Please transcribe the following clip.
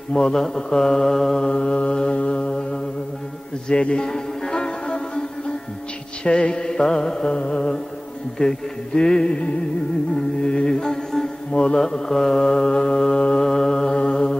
Mola Gazeli. Çiçek dağda döktü Mola.